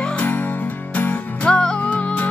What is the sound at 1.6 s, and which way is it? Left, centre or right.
Music, centre.